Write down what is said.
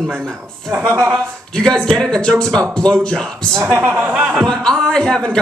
In my mouth. Do you guys get it? That joke's about blowjobs. But I haven't got.